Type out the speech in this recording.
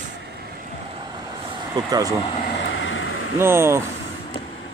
Покажу. Ну,